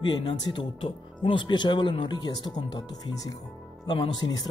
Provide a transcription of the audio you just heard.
Vi è innanzitutto uno spiacevole e non richiesto contatto fisico. La mano sinistra.